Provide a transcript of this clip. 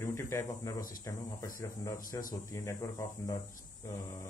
Primitive type of nervous system है, वहाँ पर सिर्फ नर्व सेल्स होती है, network of nerve.